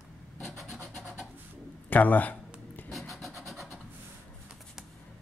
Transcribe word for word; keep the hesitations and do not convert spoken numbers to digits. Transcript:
Καλά.